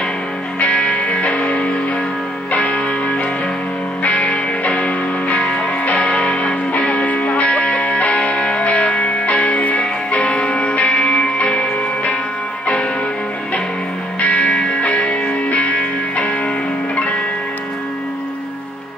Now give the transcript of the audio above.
(no speech)